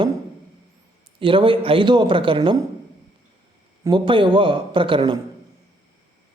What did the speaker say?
25వ ప్రకరణం, 30వ ప్రకరణం.